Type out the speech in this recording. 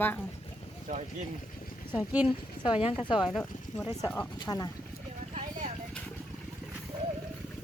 ว่าง ซอยกิน ซอยกินซอยหยังก็ซอยแล้วบ่ได้สอพะนะ